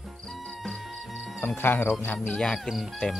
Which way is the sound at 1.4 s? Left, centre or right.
Left.